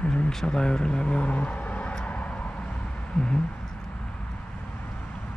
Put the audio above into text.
See mingi 100 euri läheb euro.